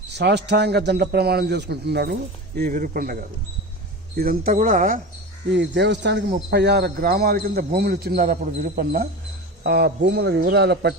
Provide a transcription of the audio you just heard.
సాష్టాంగ దండ ప్రమాణం చేసుకుంటున్నాడు ఈ విరుపన్న గారు. ఇదంతా కూడా ఈ దేవస్థానానికి 36 గ్రామాల కింద భూములు ఇచ్చిన్నారు అప్పుడు విరుపన్న. ఆ భూముల వివరాల పట్టి.